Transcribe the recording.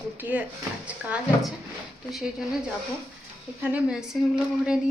গুটিয়ে আজ কাজ আছে, তো সেই জন্য যাব। এখানে মেশিনগুলো ভরে নিয়ে।